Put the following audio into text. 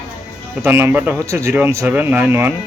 তো তার নাম্বারটা হচ্ছে 01791।